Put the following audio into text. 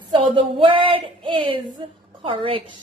So the word is correction.